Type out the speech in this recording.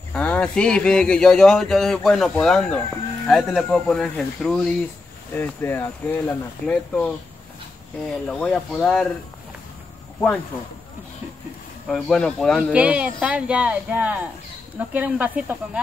Ah, sí, fíjate que yo soy bueno apodando. A este le puedo poner Gertrudis, aquel Anacleto. Lo voy a apodar Juancho. Soy bueno apodando. ¿Y qué tal? Ya, ¿no quiere un vasito con agua?